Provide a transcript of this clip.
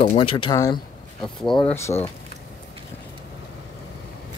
The winter time of Florida, so.